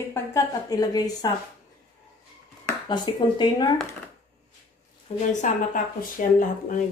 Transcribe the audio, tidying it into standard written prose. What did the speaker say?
Pagkat at ilagay sa plastic container hanggang sa matapos yan lahat ng.